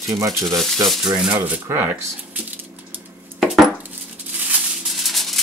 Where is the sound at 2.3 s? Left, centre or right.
Right.